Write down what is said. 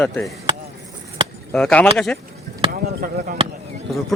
जाते. कामाला कसे? कामाला सगळं कामाला.